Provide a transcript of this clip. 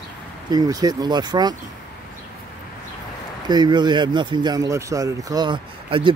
Thing was hitting the left front. Okay, you really have nothing down the left side of the car. I did